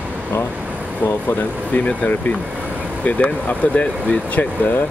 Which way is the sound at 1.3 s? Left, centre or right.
Left.